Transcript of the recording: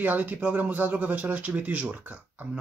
Reality programu Zadruga večeras će biti žurka, a.